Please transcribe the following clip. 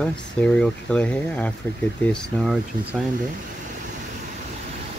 Serial killer here, Africa, Dis, Norwich and Sandy.